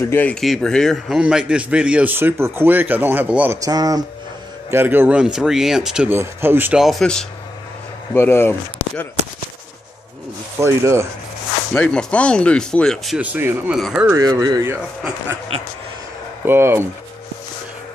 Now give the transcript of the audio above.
Gatekeeper here. I'm gonna make this video super quick. I don't have a lot of time. Got to go run 3 amps to the post office. But made my phone do flips just then. I'm in a hurry over here, y'all.